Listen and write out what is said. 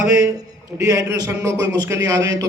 આવે, ડિહાઇડ્રેશનનો કોઈ મુશ્કેલી આવે તો.